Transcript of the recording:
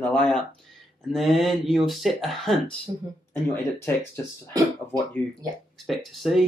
The layout, and then you'll set a hint in your EditText just of what you expect to see.